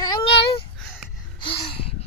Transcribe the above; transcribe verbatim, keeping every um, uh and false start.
Angel.